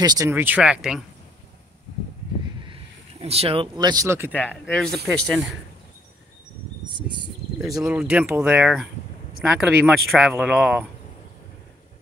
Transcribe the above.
Piston retracting. And so let's look at that. There's the piston. There's a little dimple there. It's not going to be much travel at all.